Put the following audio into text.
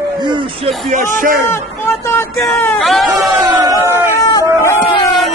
You should be ashamed.